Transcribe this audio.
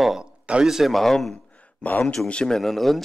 다윗의 마음 중심에는 언제